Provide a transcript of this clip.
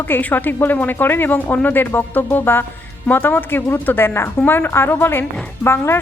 সঠিক বলে মনে করেন এবং অন্যদের বক্তব্য বা মতামতকে গুরুত্ব দেন না। হুমায়ুন আরও বলেন, বাংলার